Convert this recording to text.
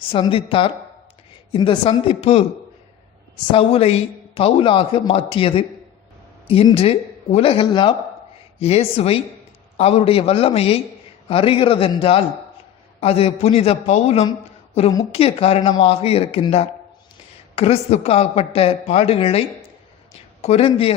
சந்தித்தார். இந்த சந்திப்பு சவுலை பவுலாக மாற்றியது. இன்று உலகெல்லாம் இயேசுவை, அவருடைய வல்லமையை அறிகிறதென்றால் அது புனித பவுலும் ஒரு முக்கிய காரணமாக இருக்கின்றார். கிறிஸ்துக்காகப்பட்ட பாடுகளை கொரிந்திய